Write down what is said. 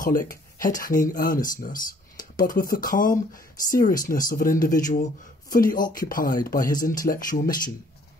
Head-hanging earnestness, but with the calm seriousness of an individual fully occupied by his intellectual mission.